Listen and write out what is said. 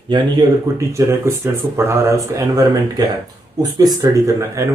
यानी कि अगर कोई टीचर है, कोई स्टूडेंट्स को पढ़ा रहा है, उसका एनवायरनमेंट क्या है, उस पर स्टडी करना।